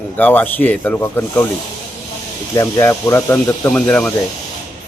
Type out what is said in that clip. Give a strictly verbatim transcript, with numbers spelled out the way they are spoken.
गाव आशी आहे, तालुका कणकवली, इथल्या आमच्या पुरातन दत्त मंदिरामध्ये.